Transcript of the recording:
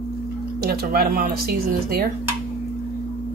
You got the right amount of seasonings there.